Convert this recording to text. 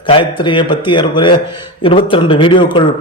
காயத்ரியை பற்றி ஏறக்குறைய 22 வீடியோக்கள்.